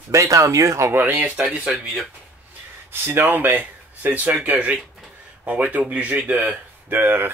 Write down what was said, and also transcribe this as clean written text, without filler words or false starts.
Ben tant mieux, on va réinstaller celui-là. Sinon, ben, c'est le seul que j'ai. On va être obligé de